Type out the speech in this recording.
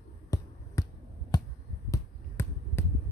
(no speech)